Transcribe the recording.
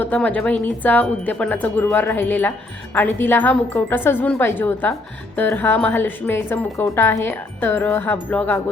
होता माझ्या बहिणीचा उद्यापनाचा गुरुवार राहिलेला आणि तिला हा मुखवटा सजवून पाहिजे होता. तर हा महालक्ष्मी आईचा मुखवटा आहे. तर हा ब्लॉग अगोदर.